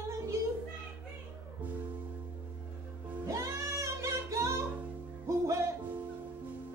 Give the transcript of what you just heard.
You I'm not going away.